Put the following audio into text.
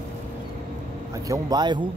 Aqui é um bairro